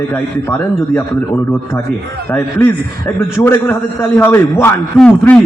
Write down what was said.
গাইতে পারেন যদি আপনাদের অনুরোধ থাকে। তাই প্লিজ একটু জোরে করে হাতের তালি হবে। 1 2 3।